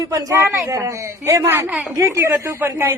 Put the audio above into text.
पण छान आहे का? ए मान, घे की ग तू पण काय.